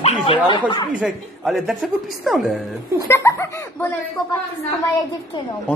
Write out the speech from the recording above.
Bliżej, ale chodź bliżej. Ale dlaczego pistolet? Bo nasz chłopak jest moja dziewczyną.